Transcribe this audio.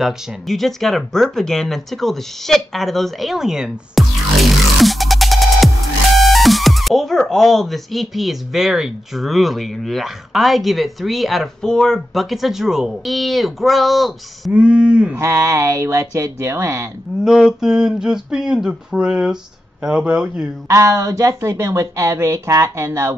Production. You just gotta burp again and tickle the shit out of those aliens. Overall, this EP is very drooly. I give it 3 out of 4 buckets of drool. Ew, gross. Hey, what you doing? Nothing, just being depressed. How about you? Oh, just sleeping with every cat in the